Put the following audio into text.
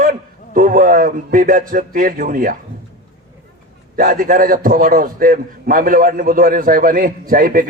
तू बिब्याचं तेल घेऊन या. त्या अधिकाऱ्याच्या थोबाडावर ते मामिलवाडणी बुधवारी साहेबांनी शाही फेकली.